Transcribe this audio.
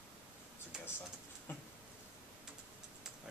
Zu gestern.